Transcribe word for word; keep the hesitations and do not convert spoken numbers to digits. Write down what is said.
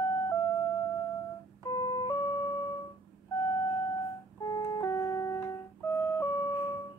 (no speech)